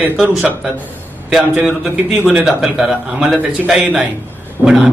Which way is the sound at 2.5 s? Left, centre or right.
Centre.